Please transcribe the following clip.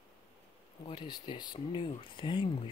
What is this new thing we